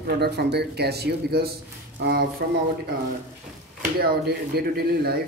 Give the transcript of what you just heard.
Product from the Casio, because from our today our day-to-day life.